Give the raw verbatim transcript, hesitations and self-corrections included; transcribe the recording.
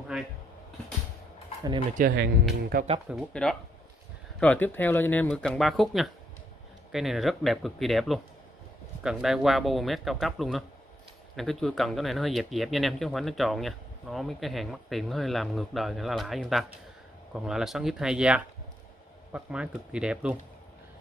Hai. Anh em là chơi hàng cao cấp thì quất cái đó. Rồi tiếp theo lên anh em cần ba khúc nha. Cây này là rất đẹp, cực kỳ đẹp luôn. Cần Daiwa Power cao cấp luôn đó. Này cái chuôi cần chỗ này nó hơi dẹp dẹp nha anh em, chứ không phải nó tròn nha. Nó mấy cái hàng mắc tiền nó hơi làm ngược đời là lạ với người ta. Còn lại là xoắn ít hai da, bắt máy cực kỳ đẹp luôn.